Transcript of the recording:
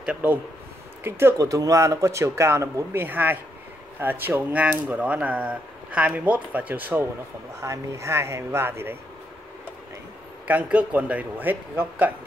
Tép đôm. Kích thước của thùng loa nó có chiều cao là 42, chiều ngang của nó là 21 và chiều sâu của nó khoảng độ 22, 23 gì đấy. Đấy. Căng cước còn đầy đủ hết, góc cạnh.